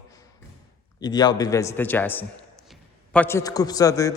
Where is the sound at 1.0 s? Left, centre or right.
Centre.